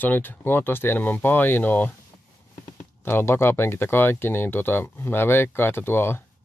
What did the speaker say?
Se on nyt huomattavasti enemmän painoa. Täällä on takapenkit ja kaikki, niin mä veikkaan, että tuo